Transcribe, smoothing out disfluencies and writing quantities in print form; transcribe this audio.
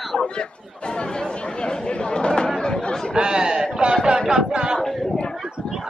哎，照相照相。